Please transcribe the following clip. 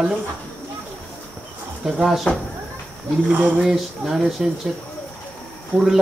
Tekasek, minimine rehs, nan esen sek, pwurala.